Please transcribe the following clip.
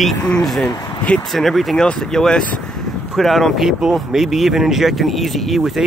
Beatings and hits and everything else that your ass put out on people. Maybe even injecting Eazy-E with